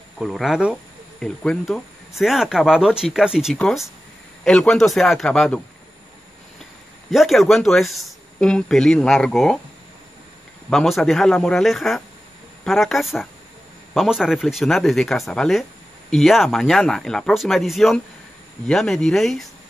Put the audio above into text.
Colorado, el cuento se ha acabado, chicas y chicos. El cuento se ha acabado. Ya que el cuento es un pelín largo, vamos a dejar la moraleja para casa. Vamos a reflexionar desde casa, ¿vale? Y ya mañana, en la próxima edición, ya me diréis.